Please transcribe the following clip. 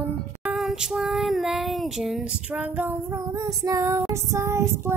Branch line engine struggle through the snow. Size.